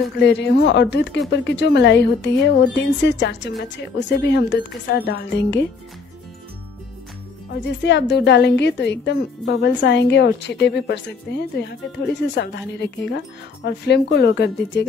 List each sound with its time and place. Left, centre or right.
0.2 s a woman's voice: left
7.6 s a woman's voice: left